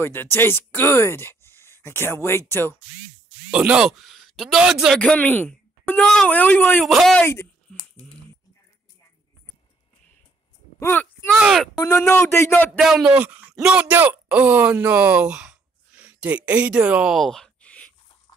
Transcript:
That tastes good. I can't wait till... Oh no! The dogs are coming! Oh no! Everybody hide! No, no, no! They knocked down the... No, no! Oh no! They ate it all.